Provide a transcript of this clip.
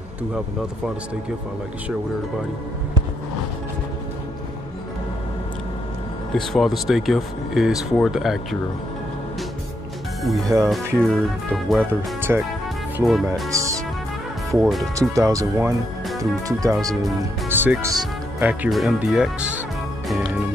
Do have another Father's Day gift I'd like to share with everybody. This Father's Day gift is for the Acura. We have here the WeatherTech floor mats for the 2001 through 2006 Acura MDX, and I'm